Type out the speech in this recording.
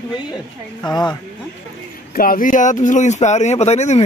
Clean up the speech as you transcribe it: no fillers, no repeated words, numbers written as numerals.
हाँ, काफी ज्यादा तुमसे लोग इंस्पायर हुए हैं, पता ही नहीं तुम्हें।